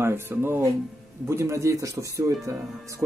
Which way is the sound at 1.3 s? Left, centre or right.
Right.